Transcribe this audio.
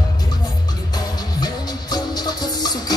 Tiếng hát nhẹ nhàng hương thơm.